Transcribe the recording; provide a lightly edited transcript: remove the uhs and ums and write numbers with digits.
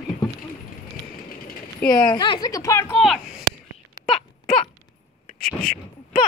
Yeah. Guys, look at parkour! Ba, ba, ba.